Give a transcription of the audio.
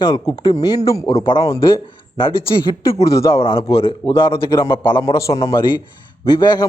அவர் கூப்பிட்டு மீண்டும் ஒரு படம் வந்து நடித்து ஹிட்டு கொடுத்துட்டு தான் அவர் அனுப்புவார். உதாரணத்துக்கு நம்ம பல முறை சொன்ன மாதிரி விவேகம்.